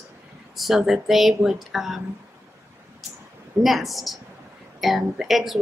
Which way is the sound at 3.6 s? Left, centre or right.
Centre.